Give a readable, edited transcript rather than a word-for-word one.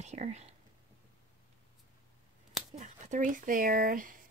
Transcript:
Here. Yeah, put the wreath there.